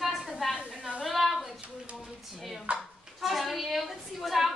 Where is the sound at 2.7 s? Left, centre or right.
Right.